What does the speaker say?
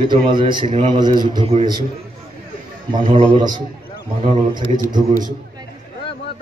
সংগীতৰ মাজেৰে, চিনেমাৰ মাজেৰে যুদ্ধ কৰি আছোঁ। মানুহৰ লগত আছোঁ, মানুহৰ লগত থাকি যুদ্ধ কৰিছোঁ।